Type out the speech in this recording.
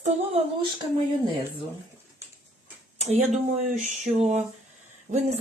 Столова ложка майонезу. Я думаю, що ви не